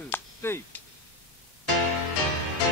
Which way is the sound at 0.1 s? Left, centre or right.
Left.